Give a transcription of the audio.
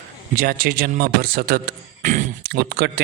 ज्याचे जन्मभर सतत उत्कटतेने.